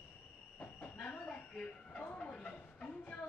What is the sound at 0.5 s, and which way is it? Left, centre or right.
Train, left.